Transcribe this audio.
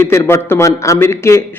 কুয়েতের বর্তমান আমিরকে।